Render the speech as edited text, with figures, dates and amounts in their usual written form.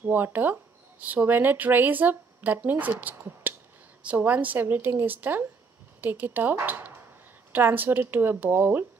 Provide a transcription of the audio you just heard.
water. So when it raises up, that means it's cooked. So once everything is done, take it out, transfer it to a bowl.